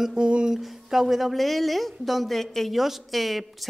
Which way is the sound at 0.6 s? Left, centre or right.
Centre.